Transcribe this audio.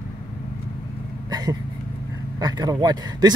I gotta watch. This